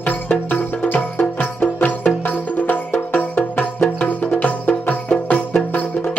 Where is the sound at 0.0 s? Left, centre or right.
Left.